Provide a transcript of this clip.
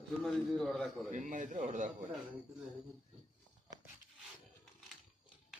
Trimmer ಇದ್ದಿದ್ರೆ ಹೊಡೆದಾಕೋದು. Trimmer ಇದ್ರೆ ಹೊಡೆದಾಕ್ಬೋದು.